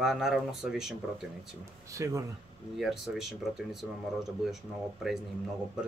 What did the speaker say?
Pa naravno sa višim protivnicima. Sigurno. Jer sa višim protivnicima moraš da budeš mnogo oprezniji, mnogo brži.